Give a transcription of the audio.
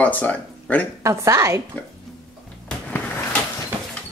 Outside. Ready? Outside? Yep.